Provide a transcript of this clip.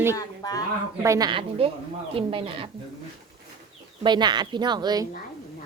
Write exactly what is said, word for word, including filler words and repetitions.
นี่ ใบหนาดนี่เด้กินใบหนาด ใบหนาดพี่น้องเอ้ย